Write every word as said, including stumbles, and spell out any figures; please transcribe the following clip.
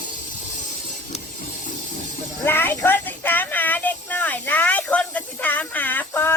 หลายคนก็สิถามหาเด็กน้อย หลายคนก็สิถามหาพ่อ